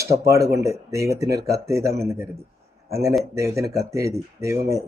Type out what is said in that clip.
കഷ്ടപ്പാട് കൊണ്ട് ദൈവത്തിനൊരു കത്തെഴുതാമെന്ന് കരുതി. അങ്ങനെ ദൈവത്തിന് കത്തെഴുതി, ദൈവമേ.